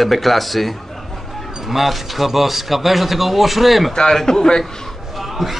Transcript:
B-klasy. Matko Boska, weź do tego ułóż rym. Targówek.